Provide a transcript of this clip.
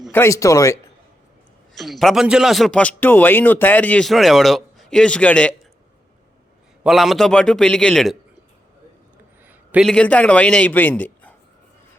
క్రైస్తవులమే. ప్రపంచంలో అసలు first wine తయారు చేసినాడు ఎవడో? యేసుగాడే. వాళ్ళ అమ్మతో పాటు పెళ్ళికి వెళ్ళాడు. పెళ్ళికి వెళ్తే అక్కడ వైన్ అయిపోయింది.